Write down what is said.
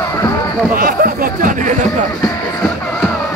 こっちは逃げちゃった。